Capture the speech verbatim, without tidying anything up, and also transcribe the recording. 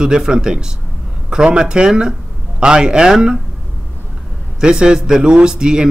Two different things. Chromatin, I N, this is the loose D N.